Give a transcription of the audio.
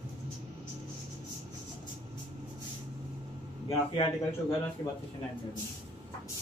ये आखिरी article show करना, उसके बाद सेशन एंड कर देंगे।